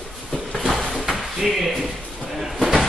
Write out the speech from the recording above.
Sigue. Buena.